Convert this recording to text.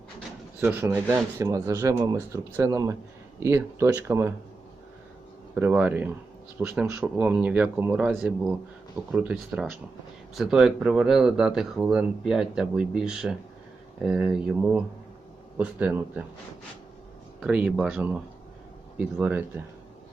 Все, що знайдемо, всіма зажимами, струбцинами і точками приварюємо. Сплошним швом ні в якому разі, бо покрутить страшно. Після того, як приварили, дати хвилин 5 або й більше йому остинути. Краї бажано підварити.